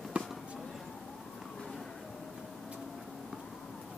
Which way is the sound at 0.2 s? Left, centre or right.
Right.